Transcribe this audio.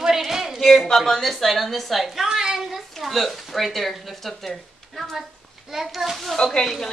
What it is. Here, Papa, on this side, on this side. No, on this side. Look, right there. Lift up there. No, but let us look. Okay, you can.